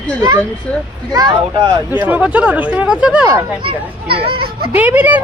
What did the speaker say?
দুষ্টুমি করছো তো, দুষ্টুমি করছো তো? বেবিদের।